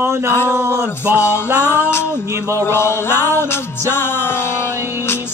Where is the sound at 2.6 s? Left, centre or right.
Left.